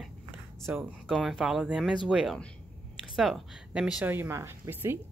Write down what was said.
So go and follow them as well. So let me show you my receipt.